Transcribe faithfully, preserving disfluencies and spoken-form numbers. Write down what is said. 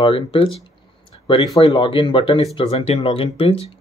Login page. Verify login button is present in login page.